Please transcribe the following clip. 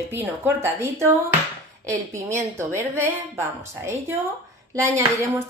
Pepino cortadito, el pimiento verde, vamos a ello. Le añadiremos